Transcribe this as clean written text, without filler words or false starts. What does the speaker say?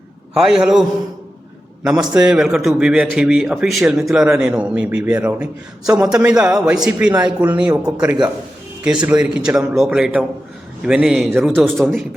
Hi, hello, నమస్తే, welcome to BVR TV official. మిత్రులారా, నేను మీ బీవీఆర్ రావుని. సో మొత్తం మీద వైసీపీ నాయకుల్ని ఒక్కొక్కరిగా కేసులో ఇరికించడం, లోపలేయటం ఇవన్నీ జరుగుతూ వస్తుంది.